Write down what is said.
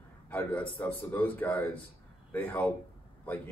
how to do that stuff. So those guys, they help, like, you